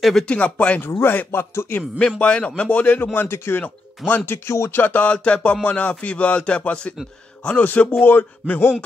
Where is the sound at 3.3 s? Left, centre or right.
Left.